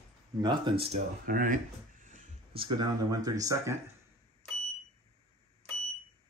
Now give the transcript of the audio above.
Nothing still. All right. Let's go down to 1/32nd.